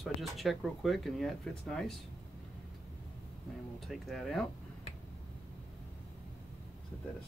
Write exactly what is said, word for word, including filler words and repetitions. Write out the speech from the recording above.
So I just check real quick, and yeah, it fits nice. And we'll take that out. Set that aside.